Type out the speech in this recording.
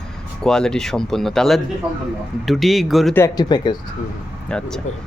Quality সম্পূর্ণ। তাহলে সম্পূর্ণ। দুটি গরুতে একটি প্যাকেজ। আচ্ছা।